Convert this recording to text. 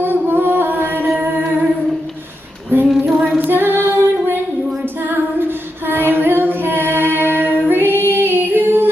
Water. When you're down, I will carry you.